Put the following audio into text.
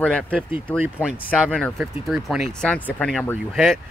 Over that 53.7 or 53.8 cents, depending on where you hit.